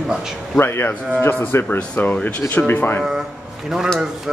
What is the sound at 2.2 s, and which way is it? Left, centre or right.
Speech, left.